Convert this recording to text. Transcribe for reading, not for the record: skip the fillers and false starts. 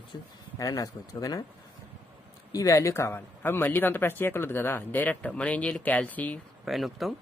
ఎలా రాసుకోవచ్చు. ఓకేనా? ఈ వాల్యూ కావాలి. అవి మళ్ళీ దాంతో ప్రెస్ చేయక్కర్లేదు కదా, డైరెక్ట్ మనం ఏం చేయాలి, క్యాల్సీ పైన నొక్కుతాం.